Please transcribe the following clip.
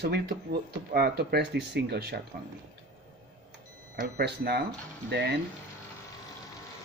So we need to press this single shot only. I will press now, then.